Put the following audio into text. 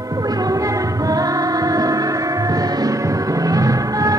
We will never part.